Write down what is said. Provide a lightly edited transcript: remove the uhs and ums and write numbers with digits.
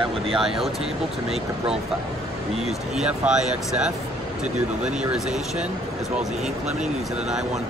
With the I/O table to make the profile. We used EFI-XF to do the linearization as well as the ink limiting using an I1